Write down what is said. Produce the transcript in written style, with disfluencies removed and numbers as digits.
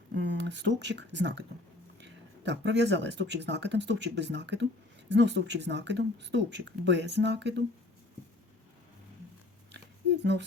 стовпчик з накидом. Так, пров'язала я стовпчик з накидом, стовпчик без накиду, знов стовпчик з накидом, стовпчик без накиду. І знов.